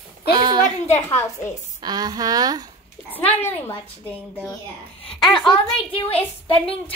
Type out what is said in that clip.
This is what in their house is. It's not really much thing though. Yeah. And all they do is spending.